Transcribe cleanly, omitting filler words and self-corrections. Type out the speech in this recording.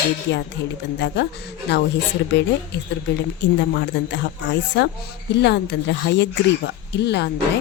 ನೈವೇದ್ಯ ಅಂತ ಹೇಳಿ ಬಂದಾಗ ನಾವು ಹೆಸರುಬೇಳೆಯಿಂದ ಮಾಡಿದಂತಹ ಪಾಯಸ, ಇಲ್ಲ ಅಂತಂದರೆ ಹಯಗ್ರೀವ, ಇಲ್ಲ ಅಂದರೆ.